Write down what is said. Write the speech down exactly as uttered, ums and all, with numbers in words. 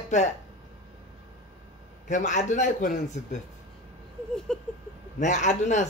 ከም ዓድና ኣይኮነን ስደት ናይ ዓድና።